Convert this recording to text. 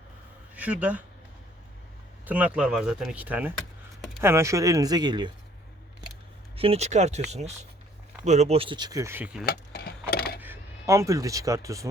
Şurada tırnaklar var zaten iki tane. Hemen şöyle elinize geliyor. Şunu çıkartıyorsunuz. Böyle boşta çıkıyor şu şekilde. Ampulü de çıkartıyorsunuz.